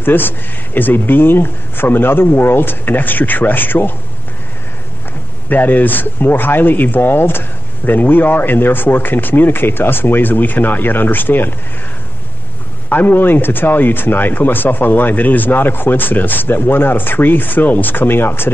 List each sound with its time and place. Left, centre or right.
0.0 s speech: left
5.5 s speech: left
12.9 s speech: left